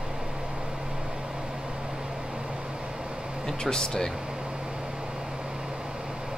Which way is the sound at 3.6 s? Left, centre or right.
Left.